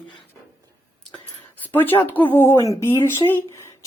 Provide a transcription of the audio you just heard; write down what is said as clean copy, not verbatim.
Спочатку вогонь більший.